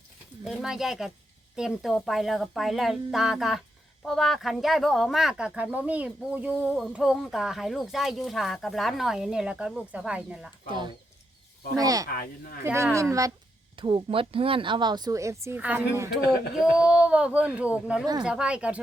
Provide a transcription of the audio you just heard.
ตื่นมายายก็เตรียมตัวไปแล้วก็ไปแล้วตากะเพราะว่าขันยายบ่ออกมากะขันบ่มีปูอยู่ทงกะให้ลูกชายอยู่ถ่ากับหลานหน่อยนี่แหละกับลูกสะใภ้นี่ล่ะ จ้ะ แม่ คือได้ยินว่าถูกหมดเฮือนเอาเว้าสู่ FC อัน ฟังแหน่ ถูกอยู่ว่าเพิ่นถูกนะลูกสะใภ้ก็